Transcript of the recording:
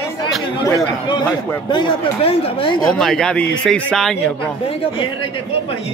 Venga, pues, venga, venga. Oh my God, 16 años, bro. Venga, pues.